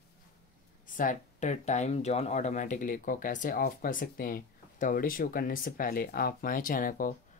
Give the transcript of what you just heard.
Set time zone automatically को कैसे of कर सकते हैं। तो वीडियो शुरू करने से पहले आप हमारे चैनल को